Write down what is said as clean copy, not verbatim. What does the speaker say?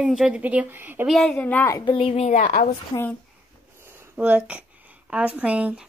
Enjoyed the video. If you guys do not believe me that I was playing, look, I was playing.